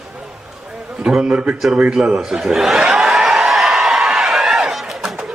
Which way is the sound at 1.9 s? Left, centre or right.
Centre.